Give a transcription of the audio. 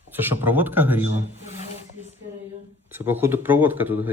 Це що, проводка горіла? Це, походу, проводка тут горіла.